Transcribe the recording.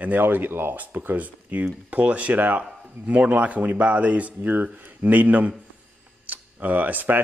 And they always get lost because you pull that shit out. More than likely when you buy these, you're needing them as fast.